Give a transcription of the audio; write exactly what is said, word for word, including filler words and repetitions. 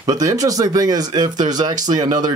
But the interesting thing is if there's actually another